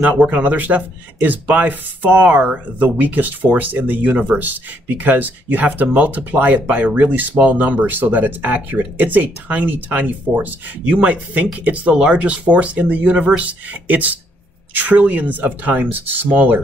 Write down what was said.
Not working on other stuff, is by far the weakest force in the universe because you have to multiply it by a really small number so that it's accurate. It's a tiny, tiny force. You might think it's the largest force in the universe. It's trillions of times smaller.